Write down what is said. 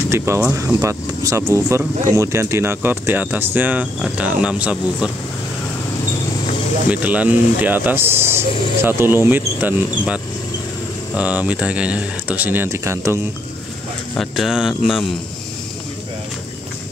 Di bawah 4 subwoofer, kemudian Dynacord di atasnya ada 6 subwoofer. Middlean di atas 1 low mid dan 4 mid high-nya. Terus ini yang digantung ada 6.